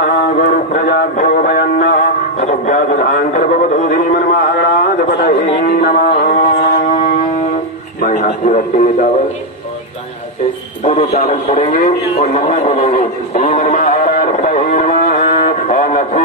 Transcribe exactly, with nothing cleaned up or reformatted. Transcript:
गुरु प्रजाभ्यो भयन्न पशुभ्यः सुधान्तर्भवतु श्रीमन्महागणाधिपतये नमः। बाएं हाथ में रखेंगे चावल और दाएं हाथ से दो दो चावल फोड़ेंगे और नमः बोलेंगे श्रीमन्महागणाधिपतये नमः। और।